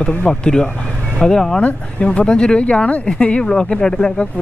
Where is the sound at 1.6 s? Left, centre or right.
Left.